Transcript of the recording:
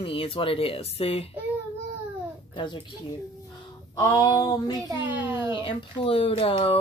Is what it is. See? Ooh, look. Those are cute. Oh, Mickey and Pluto.